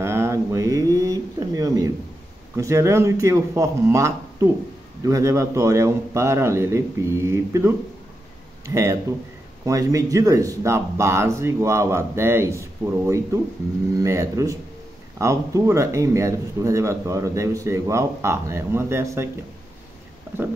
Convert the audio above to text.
Água, eita, meu amigo. Considerando que o formato do reservatório é um paralelepípedo reto, com as medidas da base igual a 10 por 8 metros, a altura em metros do reservatório deve ser igual a, né, uma dessa aqui, ó.